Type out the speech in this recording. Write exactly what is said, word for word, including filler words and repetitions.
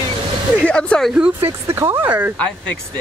I'm sorry, who fixed the car? I fixed it.